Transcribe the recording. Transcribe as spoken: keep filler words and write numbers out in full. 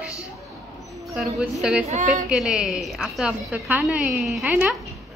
खरबूज सगळे सफेद केले. असं आमचं खाणं आहे, है ना?